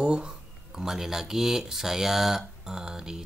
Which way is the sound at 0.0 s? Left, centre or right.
Centre.